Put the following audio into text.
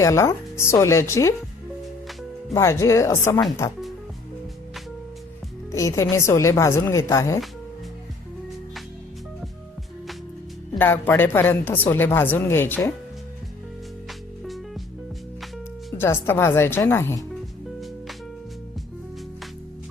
याला सोल्याची भाजी असं म्हणतात. इथे मी सोले भाजून घेत आहे. डाग पडेपर्यंत सोले भाजून घ्यायचे, जास्त भाजायचे नाही.